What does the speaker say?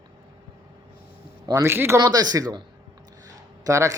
অনেকেই ক্ষমতায় ছিল, তারা।